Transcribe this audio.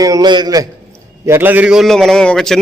ఉన్నాయి. ఎట్లా తిరిగి వాళ్ళు మనం ఒక చిన్న.